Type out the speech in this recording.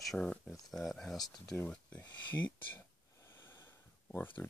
Sure if that has to do with the heat or if they're